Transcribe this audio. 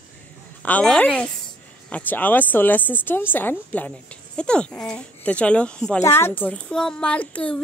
Hour, আচ্ছা, our solar systems and planet, তাই তো? হ্যাঁ। তো চলো বলা শুরু করো। From Mercury.